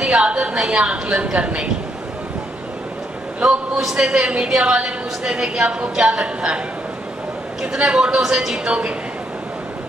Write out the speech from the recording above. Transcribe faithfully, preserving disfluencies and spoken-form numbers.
आदत नहीं है आकलन करने की। लोग पूछते थे, मीडिया वाले पूछते थे कि आपको क्या लगता है कितने वोटों से जीतोगे?